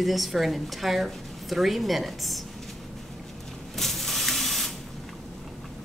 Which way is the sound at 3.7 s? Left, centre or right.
Centre.